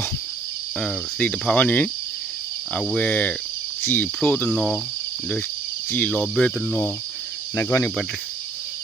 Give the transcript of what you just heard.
သ့ၣ်တဖၣ်အံၤန့ၣ် အဝဲ စံာ်ဖျိတနီၤ ဒီးစံာ်လီၤဘၢတနီၤ နာ်က့န့ၣ် ပှၤ